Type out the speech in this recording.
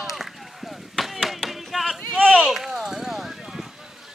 Cazzo!